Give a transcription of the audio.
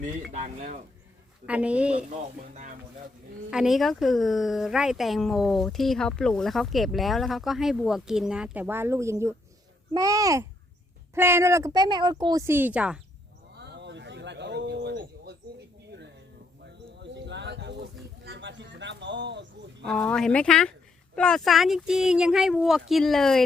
นี้ดังแล้ว อันนี้ เมืองนอกเมืองนาหมดแล้วทีนี้ อันนี้ก็คือไร่แตงโมที่เขาปลูกแล้วเขาเก็บแล้วแล้วเขาก็ให้บัวกินนะ แต่ว่าลูกยังอยู่ แม่แพลนแล้วก็เป้แม่โอกูซีจ้ะ อ๋อเห็นไหมคะ ปลอดสารจริงๆ ยังให้วัวกินเลย